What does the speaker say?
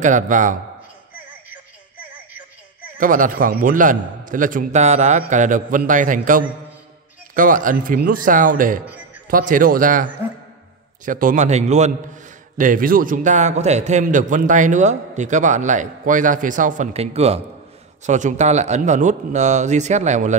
Cài đặt vào. Các bạn đặt khoảng 4 lần, thế là chúng ta đã cài đặt được vân tay thành công. Các bạn ấn phím nút sao để thoát chế độ ra, sẽ tối màn hình luôn. Để ví dụ chúng ta có thể thêm được vân tay nữa thì các bạn lại quay ra phía sau phần cánh cửa, sau đó chúng ta lại ấn vào nút reset này một lần.